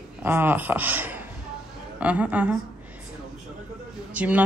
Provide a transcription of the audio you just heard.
Ah ah. Aha.